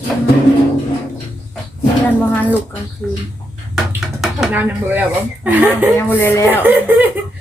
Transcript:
ยันบ่หันลุกกลางคืน ห้องน้ำยังบ่แล้วบ่ ยังบ่เลยแล้ว